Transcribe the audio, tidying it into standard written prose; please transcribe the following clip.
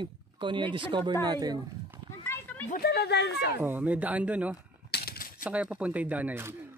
Kung ano yung discover natin. Punta na dinosaur. Oh, may daan doon, oh. Saan kaya papunta yung daan na yun?